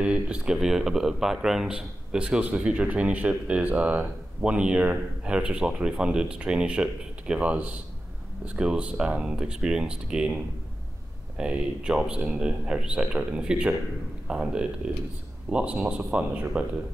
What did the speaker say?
Just to give you a bit of background, the Skills for the Future traineeship is a one-year Heritage Lottery funded traineeship to give us the skills and experience to gain jobs in the heritage sector in the future. And it is lots and lots of fun, as you're about to